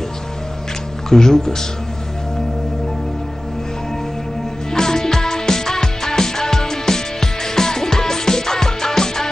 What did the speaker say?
Կժուկս։